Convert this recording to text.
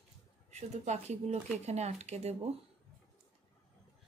শুধু পাখিগুলোকে এখানে আটকে দেব।